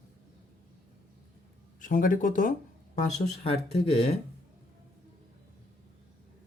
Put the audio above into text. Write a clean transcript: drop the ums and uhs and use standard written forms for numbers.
সংখ্যাটি কত? 560 থেকে।